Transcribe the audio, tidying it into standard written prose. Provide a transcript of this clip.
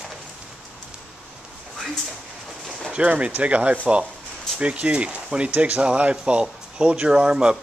Jeremy, take a high fall. Big key, when he takes a high fall, hold your arm up.